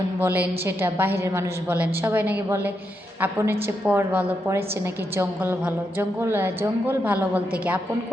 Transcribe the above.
বলেন, সেটা বাহিরের মানুষ বলেন, সবাই নাকি বলে আপনের চেয়ে পর ভালো, পরের চেয়ে নাকি জঙ্গল ভালো। জঙ্গল জঙ্গল ভালো বলতে কি আপন।